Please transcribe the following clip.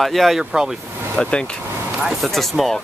Yeah, you're probably, I think that's a small.